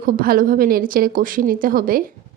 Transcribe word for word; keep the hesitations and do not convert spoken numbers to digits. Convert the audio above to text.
খুব ভালোভাবে নেড়েচেড়ে কষিয়ে নিতে হবে।